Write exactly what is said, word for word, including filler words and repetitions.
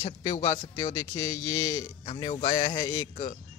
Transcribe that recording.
छत पे उगा सकते हो। देखिए ये हमने उगाया है एक।